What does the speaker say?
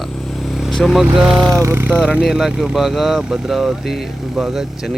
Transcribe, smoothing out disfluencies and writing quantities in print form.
ಶಿವಮೊಗ್ಗ ವೃತ್ತ ಅರಣ್ಯ ಇಲಾಖೆ ವಿಭಾಗ, ಭದ್ರಾವತಿ ವಿಭಾಗ, ಚೆನ್ನೈ.